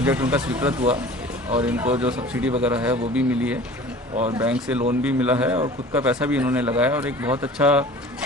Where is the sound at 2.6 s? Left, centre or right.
Centre.